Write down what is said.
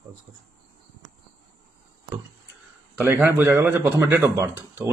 তাহলে এখানে বোঝা গেল যে প্রথমে date of birth. তো।